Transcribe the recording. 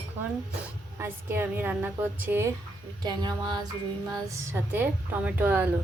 এখন আজকে আমি রান্না করছি ট্যাংরা মাছ, রুই মাছ, সাথে টমেটো আলু।